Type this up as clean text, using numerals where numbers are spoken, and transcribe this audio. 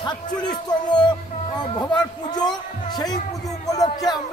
47তম ভবার পুজো, সেই পুজো উপলক্ষে আমরা।